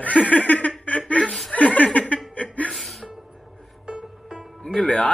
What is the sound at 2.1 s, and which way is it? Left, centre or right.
Chuckle, left.